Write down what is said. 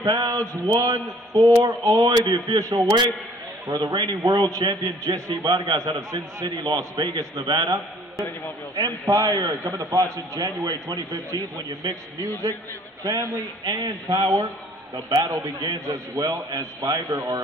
Pounds, 140, the official weight for the reigning world champion Jesse Vargas out of Sin City, Las Vegas, Nevada. Empire coming to Fox in January 2015. When you mix music, family, and power, the battle begins, as well as Fiber, our